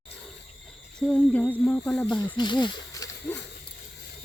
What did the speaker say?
So, ayan guys, more kalabasa here.